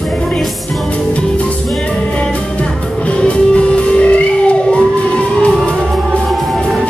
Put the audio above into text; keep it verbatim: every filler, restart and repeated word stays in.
Mismo.